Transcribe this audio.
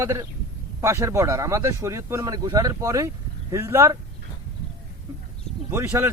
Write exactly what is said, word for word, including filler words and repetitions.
আমাদের পাশের বর্ডার, আমাদের শরীয়তপুর মানে গোসাইরহাটের পরেই হিজলার বরিশালের।